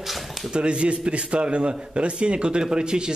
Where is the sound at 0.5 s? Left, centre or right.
Right.